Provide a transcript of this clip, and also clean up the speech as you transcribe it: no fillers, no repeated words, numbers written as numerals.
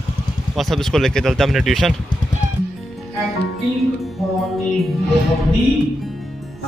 बस अब इसको लेके चलते हैं अपने tuition. Acting on a body.